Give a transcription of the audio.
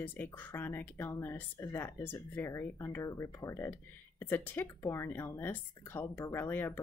Is a chronic illness that is very underreported. It's a tick-borne illness called Borrelia.